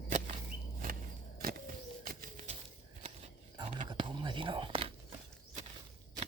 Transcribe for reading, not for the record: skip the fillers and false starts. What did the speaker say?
เอาแล้วก็ถมเลยพี่น้อง